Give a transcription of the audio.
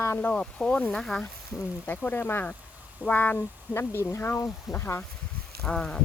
านรอบโคนนะคะ ไตรโคเดอร์มาหว่านนำดินเฮานะคะ